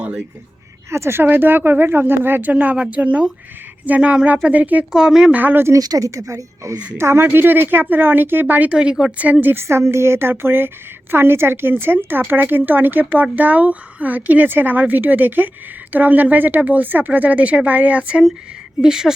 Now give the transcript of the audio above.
আলাইকুম। আচ্ছা, সবাই দোয়া করবেন রমজান ভাইয়ের জন্য, আমার জন্য, যেন আমরা আপনাদেরকে কমে ভালো জিনিসটা দিতে পারি। অবশ্যই। তো আমার ভিডিও দেখে আপনারা অনেকেই বাড়ি তৈরি করছেন জিপসাম দিয়ে, তারপরে ফার্নিচার কিনছেন। তো আপনারা কিন্তু অনেকে পর্দাও কিনেছেন আমার ভিডিও দেখে। তো রমজান ভাই যেটা বলছে, আপনারা যারা দেশের বাইরে আছেন, বিশ্বস্ত।